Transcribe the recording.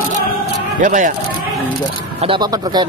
Ya Pak ya. Ada apa-apa terkait